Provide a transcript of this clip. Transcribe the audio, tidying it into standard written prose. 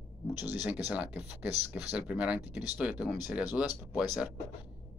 Muchos dicen que es el primer anticristo. Yo tengo mis serias dudas, pero puede ser.